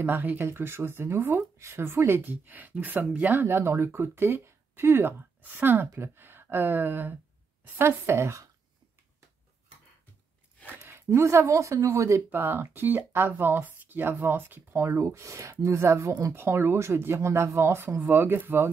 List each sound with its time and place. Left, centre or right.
0.0 s a woman's voice: right
8.1 s speech: right
10.7 s speech: right
12.3 s speech: right